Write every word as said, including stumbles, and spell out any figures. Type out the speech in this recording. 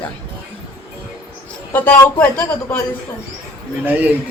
तो त्याला ओळखू येतोय का तुला दिसतोय? मी नाही.